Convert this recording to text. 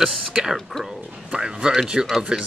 The Scarecrow, by virtue of his